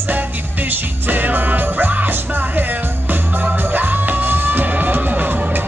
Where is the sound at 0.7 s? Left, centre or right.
Right.